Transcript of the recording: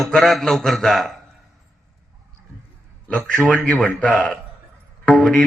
लवकरात लवकर जा. लक्ष्मणजी म्हणतात, वडील.